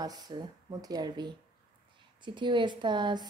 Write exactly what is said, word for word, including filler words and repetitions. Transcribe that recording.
Montri al vi. Ĉi tiu estas.